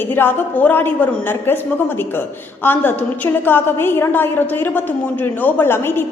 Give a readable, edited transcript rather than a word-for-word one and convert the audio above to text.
எதிராக போராடி வரும் நர்கஸ் முகமதிக்கு அந்த துணிச்சலுக்காகவே 2023 நோபல் அமைதி